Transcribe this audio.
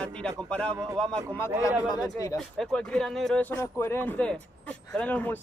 Tira, comparar Obama con Macri, la misma mentira. Es cualquiera negro, eso no es coherente. Traen los.